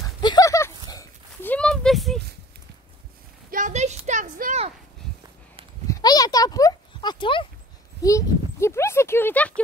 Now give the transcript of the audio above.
Je monte dessus. Regardez, je suis Tarzan. Hey, attends un peu. Attends. Il est plus sécuritaire que